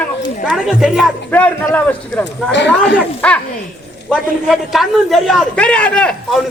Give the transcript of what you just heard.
எனக்கு தெரியாது. பேர் நல்லா வச்சுக்கிறாங்க. நடராஜன். ஒருத்தனுக்கு ரெண்டு கண்ணும் தெரியாது. தெரியாது. அவனுக்கு.